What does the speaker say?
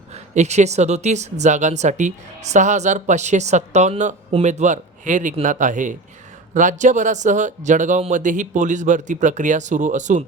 137 जागांसाठी 6557 उमेदवार हे रिंगणात आहे. राज्यभरासह जळगावमध्येही पोलीस भरती प्रक्रिया सुरू असून.